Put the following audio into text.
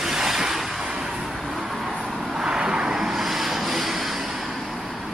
(no speech)